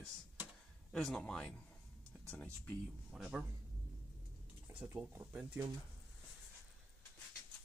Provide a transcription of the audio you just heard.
It's not mine. It's an HP, whatever. It's a dual core Pentium.